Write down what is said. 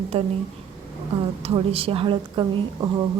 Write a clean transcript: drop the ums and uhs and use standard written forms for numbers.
थोडीशी हळद कमी हो.